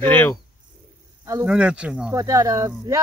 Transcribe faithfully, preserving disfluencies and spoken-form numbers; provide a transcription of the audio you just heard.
Greu. Nu ne țin. Poate.